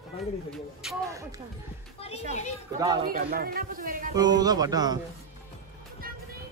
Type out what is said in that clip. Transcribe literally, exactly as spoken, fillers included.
پتنگ نہیں صحیح ہیگا۔ اوہ اچھا۔ اوہدا والا پہلاں۔ اوئے اوہدا واڈھا۔